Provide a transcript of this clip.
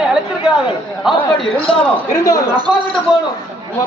அழைத்திருக்கிறார்கள். அப்படி இருந்தாலும் அப்பா கிட்ட போகணும். உங்க.